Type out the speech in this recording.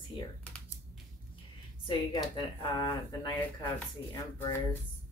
Here. So you got the Knight of Cups, the Empress.